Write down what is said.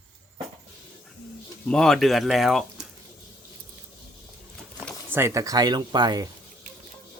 หม้อเดือดแล้ว ใส่ตะไคร้ลงไป